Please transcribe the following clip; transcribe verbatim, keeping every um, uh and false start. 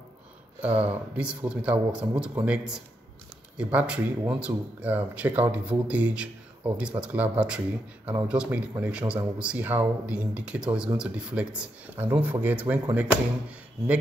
uh, this voltmeter works. I'm going to connect a battery. We want to uh, check out the voltage of this particular battery, and I'll just make the connections and we'll see how the indicator is going to deflect. And don't forget, when connecting